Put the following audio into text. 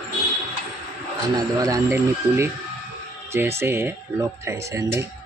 આના દ્વારા અંદરની પુલી જે છે એ લોક થાય છે અંદર.